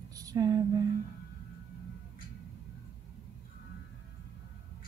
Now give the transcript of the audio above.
7.